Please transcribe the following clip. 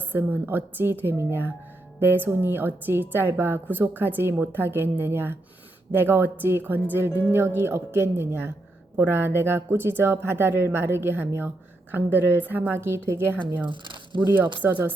음은 어찌 됨이냐? 내 손이 어찌 짧아 구속하지 못하겠느냐? 내가 어찌 건질 능력이 없겠느냐? 보라, 내가 꾸짖어 바다를 마르게 하며 강들을 사막이 되게 하며 물이 없어졌.